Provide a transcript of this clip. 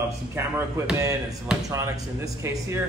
Some camera equipment and some electronics in this case here.